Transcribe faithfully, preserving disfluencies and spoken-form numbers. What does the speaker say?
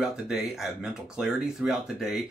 Throughout the day. I have mental clarity throughout the day.